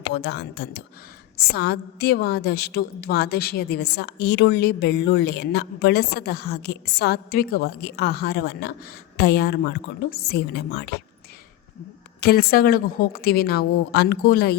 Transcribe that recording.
ಮಾಡ್ಬೋದಾ ಅಂತಂದು. ಸಾಧ್ಯವಾದಷ್ಟು ದ್ವಾದಶಿಯ ದಿವಸ ಈರುಳ್ಳಿ ಬೆಳ್ಳುಳ್ಳಿಯನ್ನು ಬಳಸದ ಹಾಗೆ ಸಾತ್ವಿಕವಾಗಿ ಆಹಾರವನ್ನು ತಯಾರು ಮಾಡಿಕೊಂಡು ಸೇವನೆ ಮಾಡಿ. ಕೆಲಸಗಳಿಗೆ ಹೋಗ್ತೀವಿ ನಾವು, ಅನುಕೂಲ.